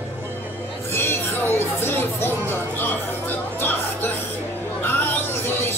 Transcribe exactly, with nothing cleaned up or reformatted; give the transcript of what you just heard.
Regel vijfhonderdachtentachtig. Aanwijzing.